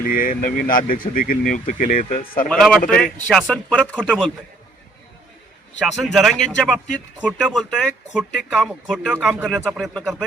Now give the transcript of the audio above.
आहे, नवीन अध्यक्ष देखील नियुक्त केले आहेत. सरकार मला वाटतंय शासन परत खोटं बोलतंय. शासन जरांगेंच्या बाबतीत खोटं बोलतंय, खोटं काम करण्याचा प्रयत्न करतंय.